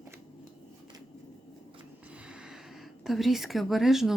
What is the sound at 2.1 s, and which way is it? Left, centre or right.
Speech, centre.